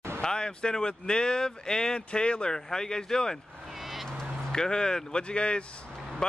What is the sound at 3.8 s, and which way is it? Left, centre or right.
Duck, centre.